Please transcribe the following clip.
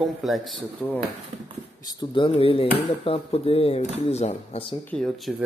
Complexo. Eu estou estudando ele ainda para poder utilizá-lo. Assim que eu tiver.